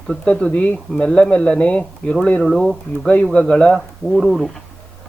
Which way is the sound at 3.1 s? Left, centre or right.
Centre.